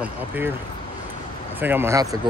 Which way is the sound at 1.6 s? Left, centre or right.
Centre.